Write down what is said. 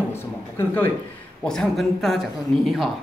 我什么？我跟各位，我常常跟大家讲说，你哈。